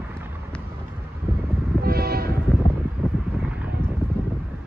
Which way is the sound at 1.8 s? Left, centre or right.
Right.